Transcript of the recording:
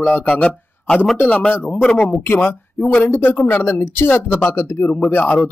இருக்காங்க. அது மட்டும் இல்லாம ரொம்ப ரொம்ப முக்கியமா இவங்க ரெண்டு பேருக்கும் நடந்த நிச்சயதார்த்தத்தை பார்க்கறதுக்கு ரொம்பவே ஆர்வத்தோட.